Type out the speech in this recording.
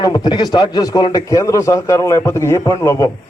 మనం తిరిగి స్టార్ట్ చేసుకోవాలంటే కేంద్రం సహకారం లేకపోతే ఏ పనులు అవ్వవు.